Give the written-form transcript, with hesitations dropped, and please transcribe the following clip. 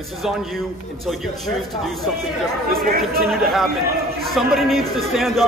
This is on you until you choose to do something different. This will continue to happen. Somebody needs to stand up.